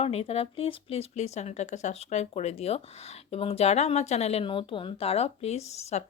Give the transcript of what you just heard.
তারা please please please চ্যানেলটাকে subscribe করে দিও এবং যারা আমার চ্যানেলে নতুন তারাও প্লিজ।